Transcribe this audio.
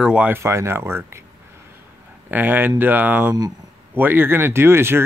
Wi-Fi network. And what you're going to do is you're